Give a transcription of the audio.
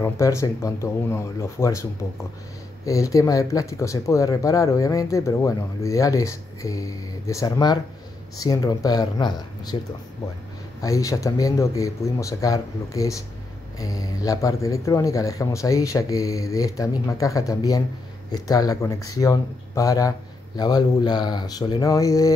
Romperse en cuanto uno lo fuerce un poco. El tema del plástico se puede reparar, obviamente, pero bueno, lo ideal es desarmar sin romper nada, ¿no es cierto? Bueno, ahí ya están viendo que pudimos sacar lo que es la parte electrónica, la dejamos ahí, ya que de esta misma caja también está la conexión para la válvula solenoide.